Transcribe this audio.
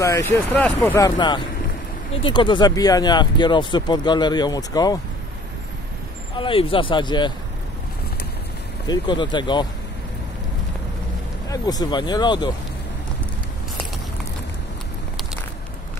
Daje się straż pożarna. Nie tylko do zabijania kierowców pod Galerią Łódzką, ale i w zasadzie tylko do tego, jak usuwanie lodu.